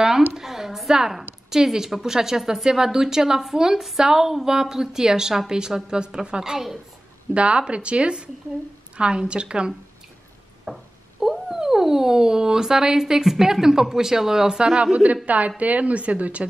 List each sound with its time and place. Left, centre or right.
0.3 s a sound: centre
1.5 s speech: centre
7.3 s a woman's voice: right
10.6 s speech: centre
14.8 s a woman's voice: right